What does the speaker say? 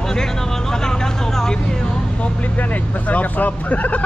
Hindi, sakit ka, soft lip. Soft lip yan eh. Basta Soft, soft.